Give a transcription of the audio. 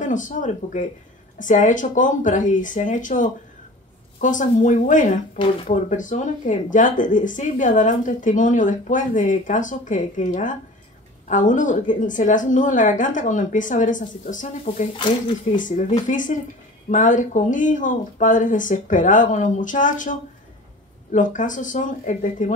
Que nos sobren, porque se ha hecho compras y se han hecho cosas muy buenas por personas que ya Silvia dará un testimonio después de casos que ya a uno se le hace un nudo en la garganta cuando empieza a ver esas situaciones, porque es difícil, madres con hijos, padres desesperados con los muchachos. Los casos son el testimonio.